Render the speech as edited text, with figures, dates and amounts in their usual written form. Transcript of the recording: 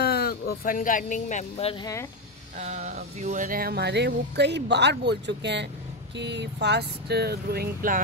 Fun gardening member हैं, viewer हैं हमारे, वो कई बार बोल चुके हैं कि fast growing plant.